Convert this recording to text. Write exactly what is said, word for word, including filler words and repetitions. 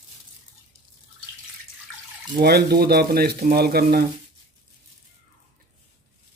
Boil दूध आपने इस्तेमाल करना है।